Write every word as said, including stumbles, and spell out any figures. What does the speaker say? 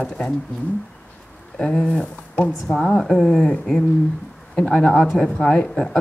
Enden. Äh, und zwar äh, im, in einer Art frei, äh,